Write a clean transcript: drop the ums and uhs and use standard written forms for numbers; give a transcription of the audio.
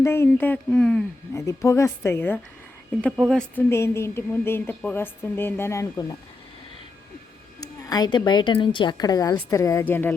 ఇంత అది పొగ వస్తుంది కదా, ఇంత పొగ వస్తుంది ఏంది, ఇంటి ముందే ఇంత పొగ వస్తుంది ఏంది అని అనుకున్నా. అయితే బయట నుంచి అక్కడ కాలుస్తారు కదా జనరల్.